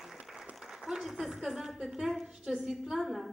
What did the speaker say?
Хочеться сказати те, що Світлана.